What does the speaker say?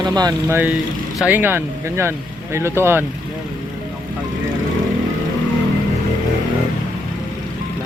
Naman, may saingan, ganyan, may lutuan. Meron akong kaldero.